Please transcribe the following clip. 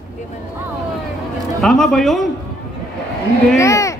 Tama ba yun? Hindi.